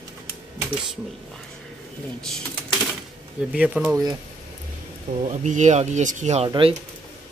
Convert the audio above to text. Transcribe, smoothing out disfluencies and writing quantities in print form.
बिस्मिल्लाह, ये भी ओपन हो गया। तो अभी ये आ गई है इसकी हार्ड ड्राइव।